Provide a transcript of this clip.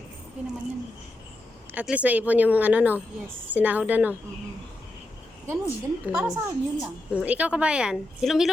Okay naman yan eh. At least naipon yung ano, no? Yes. Sinahod ano. Ganun, ganun. Para sa akin, yun lang. Ikaw, kabayan, hilom-hilom.